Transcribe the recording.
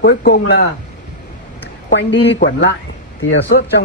Cuối cùng là quanh đi quẩn lại thì suốt trong.